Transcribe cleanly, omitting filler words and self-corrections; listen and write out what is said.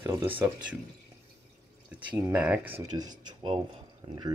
Fill this up to the T max, which is 1200.